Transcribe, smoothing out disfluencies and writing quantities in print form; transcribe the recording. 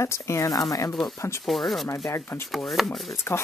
And on my envelope punch board, or my bag punch board, whatever it's called.